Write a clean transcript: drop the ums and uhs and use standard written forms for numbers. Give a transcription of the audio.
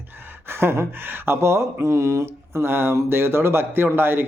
അപ്പോൾ ദൈവത്തോട് ഭക്തി ഉണ്ടായിരിക്കും.